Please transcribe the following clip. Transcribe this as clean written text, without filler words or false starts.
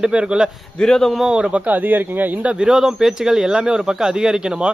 பேருக்குள்ள விரோதமும் ஒரு பக்கம் அதிகரிக்குங்க. இந்த விரோதம் பேச்சுகள் எல்லாமே ஒரு பக்கம் அதிகரிக்கணுமா.